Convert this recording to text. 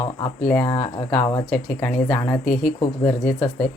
आपल्या गावाच्या ठिकाणी जाणं तेही खूप गरजेचं असतं.